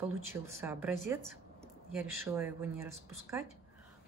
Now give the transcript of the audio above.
Получился образец. Я решила его не распускать.